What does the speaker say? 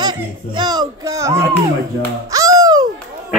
So Oh, God. I'm not doing my job. Oh!